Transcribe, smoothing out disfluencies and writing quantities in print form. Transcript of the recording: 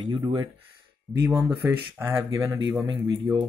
You do it. Deworm the fish. I have given a deworming video.